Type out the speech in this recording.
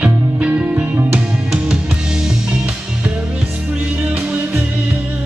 There is freedom within.